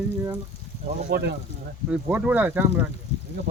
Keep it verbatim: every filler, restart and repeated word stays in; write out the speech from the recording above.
போட்டு. நீ போட்டு விட கேமரா.